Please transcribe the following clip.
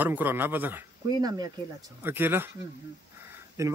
घरम कुरना पता? कोई ना, मैं अकेला छूँ। अकेला? इन।